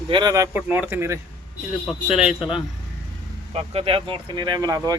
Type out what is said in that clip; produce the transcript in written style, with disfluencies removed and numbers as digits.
ಬೇರೆದು ಹಾಕ್ಬಿಟ್ಟು ನೋಡ್ತೀನಿ ರೀ. ಇದು ಪಕ್ಕದಲ್ಲೇ ಐತಲ್ಲ, ಪಕ್ಕದ ಯಾವ್ದು ನೋಡ್ತೀನಿ ರೀ. ಆಮೇಲೆ ಅದು.